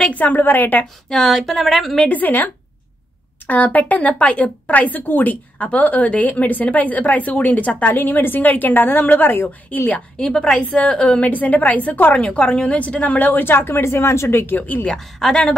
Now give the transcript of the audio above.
Example പറയട്ടെ, ഇപ്പൊ നമ്മുടെ മെഡിസിന് പെട്ടെന്ന് പ്രൈസ് കൂടി. അപ്പോൾ ഇതേ മെഡിസിന് പ്രൈസ് കൂടിയുണ്ട്, ചത്താലും ഇനി മെഡിസിൻ കഴിക്കണ്ടെന്ന് നമ്മൾ പറയൂ? ഇല്ല. ഇനിയിപ്പോൾ മെഡിസിന്റെ പ്രൈസ് കുറഞ്ഞു എന്ന് വെച്ചിട്ട് നമ്മൾ ഒരു ചാക്ക് മെഡിസിൻ വാങ്ങിച്ചുകൊണ്ട് വയ്ക്കുമോ? ഇല്ല. അതാണ്.